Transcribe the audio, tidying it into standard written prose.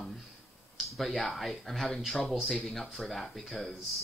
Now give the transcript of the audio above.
But yeah, I'm having trouble saving up for that because